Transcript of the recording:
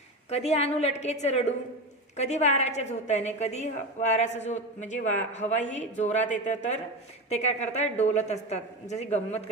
कधी आणू लटकेच रडू, कधी वाराच्या झोताने, कधी वाराचं झोत म्हणजे हवा ही जोरात येतं तर ते काय करतात? डोलत असतात, जशी गंमत.